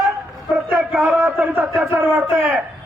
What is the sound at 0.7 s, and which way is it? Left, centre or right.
A man's voice, centre.